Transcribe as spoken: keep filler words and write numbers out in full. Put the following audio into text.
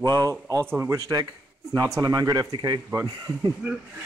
Well, also in which deck? It's not Salamangreat F T K, but...